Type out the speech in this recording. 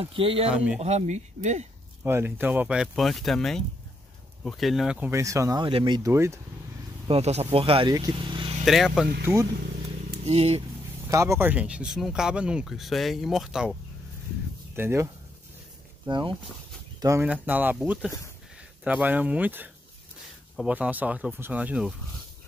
Aqui era um rami, vê? Olha, então o papai é punk também, porque ele não é convencional, ele é meio doido. Plantou essa porcaria que trepa em tudo e acaba com a gente. Isso não acaba nunca, isso é imortal. Entendeu? Então, estamos na labuta, trabalhando muito pra botar nossa horta pra funcionar de novo.